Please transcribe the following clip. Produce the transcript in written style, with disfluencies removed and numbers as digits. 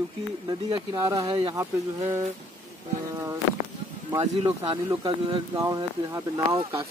क्योंकि नदी का किनारा है, यहाँ पे जो है माझी लोग सानी लोग का जो है गांव है, तो यहाँ पे नाव काफी।